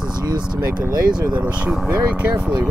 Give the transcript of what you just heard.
Is used to make a laser that'll shoot very carefully.